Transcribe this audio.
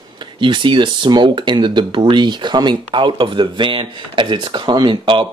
You see the smoke and the debris coming out of the van as it's coming up.